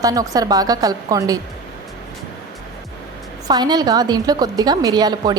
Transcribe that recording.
దాన్ని ఒకసారి బాగా కలుపుకోండి. ఫైనల్గా దీంట్లో కొద్దిగా మిరియాల పొడి.